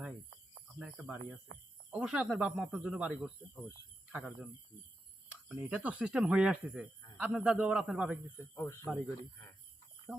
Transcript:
ভাই, আপনার একটা বাড়ি আছে, অবশ্যই আপনার বাপ মা আপনার জন্য বাড়ি করছে। অবশ্যই। থাকার জন্য। মানে এটা তো সিস্টেম হয়ে আসতেছে। হ্যাঁ। আপনার দাদু আবার আপনার বাপেক দিচ্ছে অবশ্যই। বাড়ি করি। হ্যাঁ। তো।